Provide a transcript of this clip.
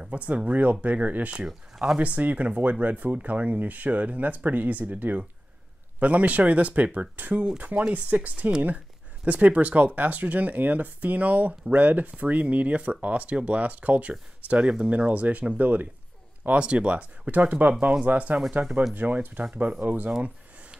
What's the real bigger issue? Obviously, you can avoid red food coloring, and you should, and that's pretty easy to do. But let me show you this paper, 2016. This paper is called Estrogen and Phenol Red Free Media for Osteoblast Culture, Study of the Mineralization Ability. Osteoblast. We talked about bones last time. We talked about joints. We talked about ozone.